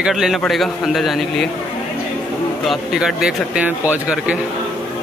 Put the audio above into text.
Ticket लेना पड़ेगा अंदर जाने के लिए, तो आप टिकट देख सकते हैं पॉज करके।